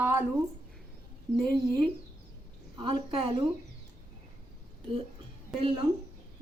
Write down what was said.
పాలు, నెయ్యి, ఆలకాయలు, బెల్లం.